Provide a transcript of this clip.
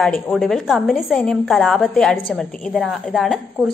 ഒടുവിൽ കമ്പനി സൈന്യം കലാപത്തെ അടിച്ചമർത്തി. ഇതാണ്.